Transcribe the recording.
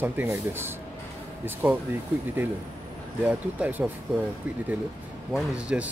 Something like this. It's called the quick detailer. There are two types of quick detailer. One is just